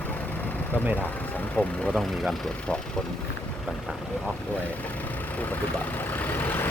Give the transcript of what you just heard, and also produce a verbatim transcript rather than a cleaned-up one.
ก็ไม่ได้สังคมก็ต้องมีการตรวจสอบคน ต่างๆเนาะด้วย ผู้ปฏิบัติ